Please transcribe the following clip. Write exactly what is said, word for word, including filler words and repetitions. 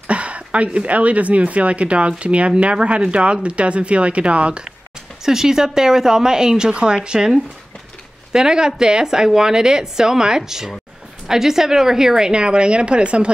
I, Ellie doesn't even feel like a dog to me. I've never had a dog that doesn't feel like a dog. So she's up there with all my angel collection. Then I got this. I wanted it so much. I just have it over here right now, but I'm gonna put it someplace.